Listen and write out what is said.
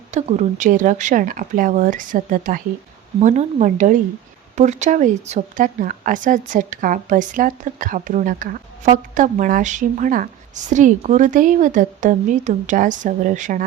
दत्तगुरूंचे रक्षण आपल्यावर सतत आहे. म्हणून मंडळी, पुढच्या वेळी झोपताना असा झटका बसला तर घाबरू नका. फक्त मनाशी म्हणा, श्री गुरुदेव दत्त, मी तुमच्या संरक्षणात.